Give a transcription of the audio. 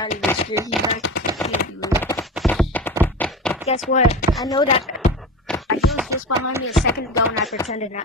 Not even scared. He's actually can't do it. Guess what? I know that he was just behind me a second ago and I pretended not.